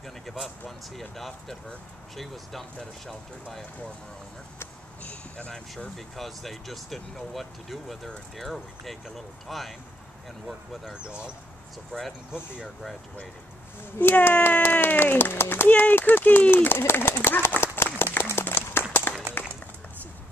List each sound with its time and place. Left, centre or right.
0.0 s speech: centre
5.9 s speech: centre
10.9 s speech: centre
11.9 s speech: centre
13.9 s speech: left
17.2 s run: left